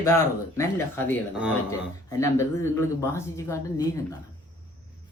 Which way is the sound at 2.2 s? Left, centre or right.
Centre.